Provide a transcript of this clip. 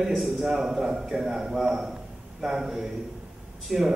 ระเยซูเจ้าตรัสแก่นางว่า นางเอ๋ย เชื่อ